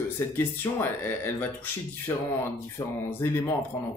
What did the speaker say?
Cette question, elle va toucher différents éléments à prendre en